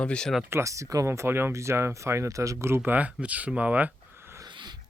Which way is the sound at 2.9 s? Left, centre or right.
Right.